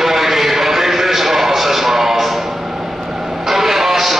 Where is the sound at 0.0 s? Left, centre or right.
Centre.